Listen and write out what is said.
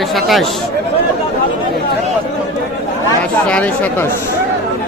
27, 27.5।